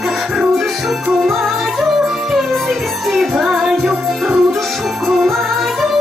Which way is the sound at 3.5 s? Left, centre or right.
Centre.